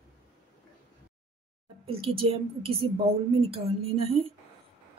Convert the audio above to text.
Apple के jam को किसी बाउल में निकाल लेना है।